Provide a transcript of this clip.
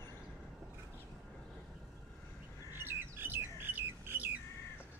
(no speech)